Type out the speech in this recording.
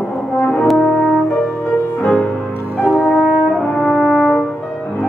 (no speech)